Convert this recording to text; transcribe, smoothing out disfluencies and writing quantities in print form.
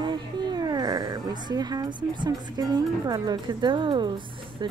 Here we still have some Thanksgiving, but look at those. The